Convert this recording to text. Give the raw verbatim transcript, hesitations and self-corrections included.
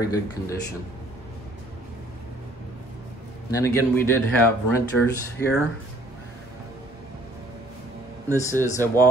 Good condition. And then again, we did have renters here. This is a wall.